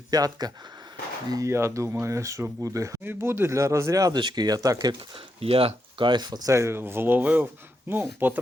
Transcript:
П'ятка. І я думаю, що буде. І буде для розрядочки. Я так як я кайф оцей вловив. Ну,